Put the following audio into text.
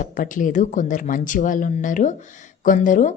చెప్పట్లేదు. కొందరు మంచి వాళ్ళు ఉన్నారు, కొందరు.